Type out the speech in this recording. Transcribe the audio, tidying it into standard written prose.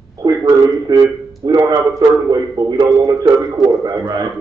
Quick releases. We don't have a certain weight, but we don't want a chubby quarterback. Right.